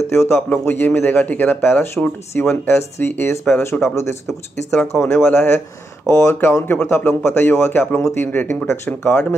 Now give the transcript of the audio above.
हो तो आप लोगों को ये मिलेगा, ठीक है ना, parachute C1S3 S parachute, आप लोग देख सकते हो कुछ इस तरह का होने वाला है। और क्राउन के ऊपर तो आप लोगों को पता ही होगा कि आप लोगों को 3 rating protection card.